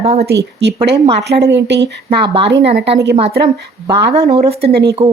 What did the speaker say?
ప్రభావతి, ఇప్పుడేం మాట్లాడవేంటి? నా భార్యని అనటానికి మాత్రం బాగా నోరొస్తుంది నీకు.